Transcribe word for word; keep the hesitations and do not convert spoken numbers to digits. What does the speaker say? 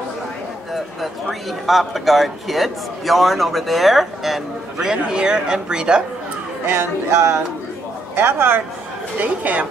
The, the three Oppegard kids, Bjorn over there, and Bryn here, and Brita. And uh, at our day camp.